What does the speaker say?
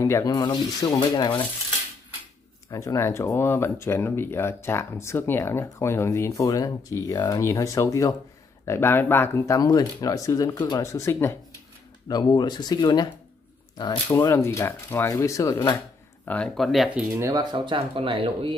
Đẹp nhưng mà nó bị xước một vết như này con này. Đấy, chỗ này chỗ vận chuyển nó bị chạm xước nhẹ nhé, không ảnh hưởng gì đến phôi nữa, chỉ nhìn hơi xấu tí thôi. Đấy, 3m3 cứng 80, lõi sư dẫn cước, lõi sư xích này, đầu bu lõi sư xích luôn nhé. Đấy, không lỗi làm gì cả ngoài cái vết xước ở chỗ này. Đấy, con đẹp thì nếu bác 600, con này lỗi.